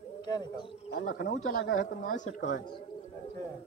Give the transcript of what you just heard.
क्या नहीं कहा? हाँ, लखनऊ चला गया है तो ना सेट करे। अच्छा।